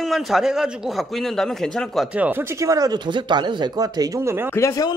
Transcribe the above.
만 잘 해가지고 갖고 있는다면 괜찮을 것 같아요. 솔직히 말해가지고 도색도 안 해도 될 것 같아. 이 정도면 그냥 세운.